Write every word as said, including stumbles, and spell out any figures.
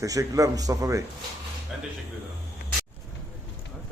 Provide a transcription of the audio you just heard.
Teşekkürler Mustafa Bey. Ben teşekkür ederim.